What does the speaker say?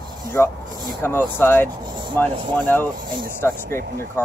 You come outside, it's -1 out, and you're stuck scraping your car.